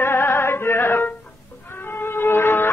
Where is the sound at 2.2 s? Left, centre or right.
Left.